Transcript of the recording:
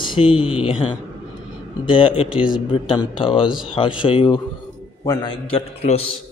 See, there it is, Britam Towers. I'll show you when I get close.